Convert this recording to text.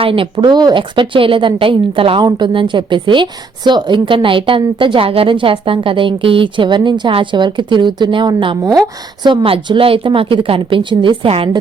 ఆయన ఎప్పుడూ ఎక్స్పెక్ట్ చేయలేదంట ఇంతలా ఉంటుందని చెప్పేసి. సో ఇంకా నైట్ అంతా జాగారం చేస్తాం కదా, ఇంక ఈ చివరి నుంచి ఆ చివరికి తిరుగుతూనే ఉన్నాము. సో మధ్యలో అయితే మాకు ఇది కనిపించింది శాండ్.